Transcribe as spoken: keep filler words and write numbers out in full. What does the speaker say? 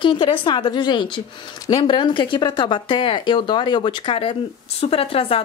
Fiquei interessada, viu, gente? Lembrando que aqui pra Taubaté, Eudora e O Boticário é super atrasado.